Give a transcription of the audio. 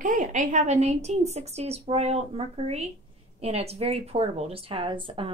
Okay, I have a 1960s Royal Mercury, and it's very portable. Just has